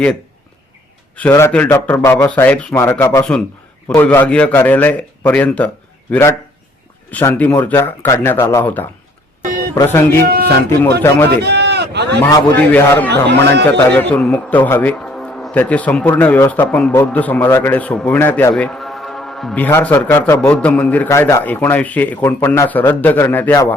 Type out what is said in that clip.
येत शहरातील डॉक्टर बाबासाहेब स्मारकापासून विभागीय कार्यालयपर्यंत विराट शांती मोर्चा काढण्यात आला होता. प्रसंगी शांती मोर्चामध्ये महाबोधी विहार ब्राह्मणांच्या ताब्यातून मुक्त व्हावे, त्याचे संपूर्ण व्यवस्थापन बौद्ध समाजाकडे सोपविण्यात यावे, बिहार सरकारचा बौद्ध मंदिर कायदा 1949 रद्द करण्यात यावा.